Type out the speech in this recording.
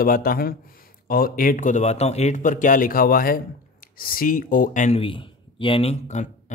दबाता हूँ और 8 को दबाता हूँ। 8 पर क्या लिखा हुआ है, CONV, यानी।